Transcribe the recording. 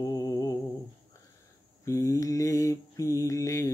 पीले पीले।